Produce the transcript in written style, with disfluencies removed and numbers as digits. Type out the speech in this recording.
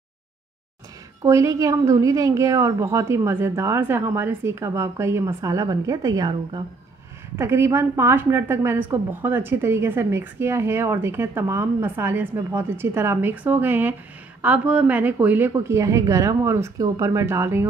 कोयले की हम धुनी देंगे और बहुत ही मज़ेदार से हमारे सीख कबाब का ये मसाला बनके तैयार होगा। तकरीबन 5 मिनट तक मैंने इसको बहुत अच्छी तरीके से मिक्स किया है और देखें तमाम मसाले इसमें बहुत अच्छी तरह मिक्स हो गए हैं। अब मैंने कोयले को किया है गरम और उसके ऊपर मैं डाल रही हूँ।